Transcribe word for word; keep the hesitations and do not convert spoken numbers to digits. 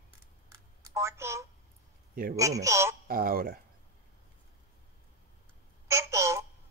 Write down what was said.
Y el volumen. Ahora.